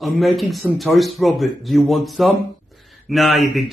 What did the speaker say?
I'm making some toast, Robert. Do you want some? Nah, you big